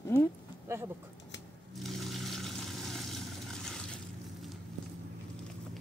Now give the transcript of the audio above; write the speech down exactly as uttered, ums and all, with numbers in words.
ره بک.